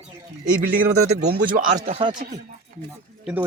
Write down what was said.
এই বিল্ডিংয়ের মধ্যে হয়তো গম্বুজ বা আর্চ দেখা যাচ্ছে কি? কিন্তু।